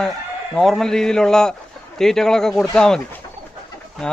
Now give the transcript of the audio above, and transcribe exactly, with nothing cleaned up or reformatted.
Normal രീതിയിലുള്ള തീറ്റകളൊക്കെ കൊടുത്താൽ മതി.